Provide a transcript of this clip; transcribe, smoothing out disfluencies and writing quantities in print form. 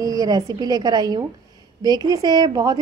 ये रेसिपी लेकर आई हूँ। बेकरी से बहुत।